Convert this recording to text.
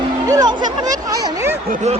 นี่รองแชมป์ประเทศไทยเหรอเนี่ย